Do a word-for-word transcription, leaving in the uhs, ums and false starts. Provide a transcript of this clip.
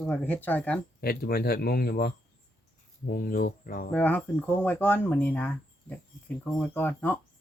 ค่อยก็เฮ็ดช่วยกัน เฮ็ดอยู่บนเถิดมุงอยู่บ่ มุงอยู่เรา แบบว่าเฮาขึ้นโค้งไว้ก่อนมื้อนี้นะอยากขึ้นโค้งไว้ก่อนเนาะ